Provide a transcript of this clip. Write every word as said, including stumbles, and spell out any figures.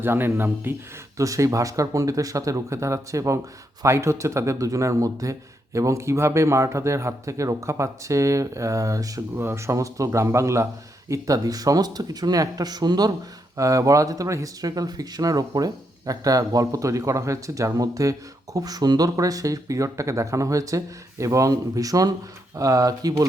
জানেন নামটি। তো সেই ভাস্কর পণ্ডিতের সাথে রুখে দাঁড়াচ্ছে এবং ফাইট হচ্ছে তাদের দুজনের মধ্যে, এবং কীভাবে মারাঠাদের হাত থেকে রক্ষা পাচ্ছে সমস্ত গ্রাম বাংলা ইত্যাদি সমস্ত কিছু নিয়ে একটা সুন্দর, বলা যেতে পারে হিস্টোরিক্যাল ফিকশনের ওপরে একটা গল্প তৈরি করা হয়েছে, যার মধ্যে খুব সুন্দর করে সেই পিরিয়ডটাকে দেখানো হয়েছে এবং ভীষণ কী বল।